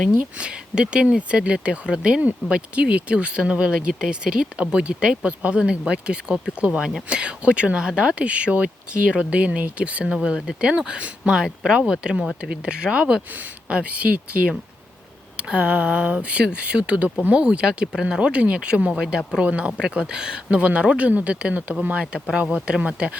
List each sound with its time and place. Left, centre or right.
0.2 s speech: right
10.0 s speech: centre
15.4 s speech: right
19.5 s speech: right
22.1 s speech: centre